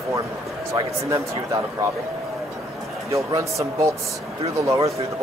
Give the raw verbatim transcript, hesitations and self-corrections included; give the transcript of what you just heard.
Form, so I can send them to you without a problem. You'll run some bolts through the lower, through the